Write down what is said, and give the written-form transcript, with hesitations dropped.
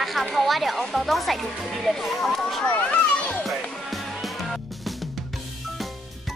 นะคะเพราะว่าเดี๋ยวอองตองต้องใส่ถุงพอดีเลยอองตองชอบ